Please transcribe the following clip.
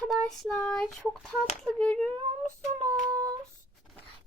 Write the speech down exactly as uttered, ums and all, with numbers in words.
Arkadaşlar, çok tatlı, görüyor musunuz?